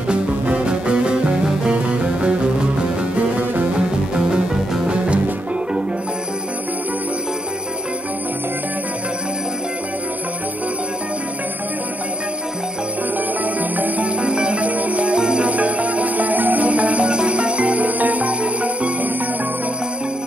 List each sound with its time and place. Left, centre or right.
0.1 s music: right
3.2 s music: right
3.8 s music: right
13.6 s music: right
14.6 s music: right
15.1 s music: right
15.4 s music: right